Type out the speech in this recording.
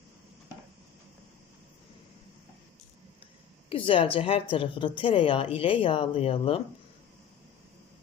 Güzelce her tarafını tereyağı ile yağlayalım.